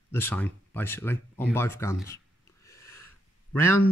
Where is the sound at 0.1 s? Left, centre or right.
Centre.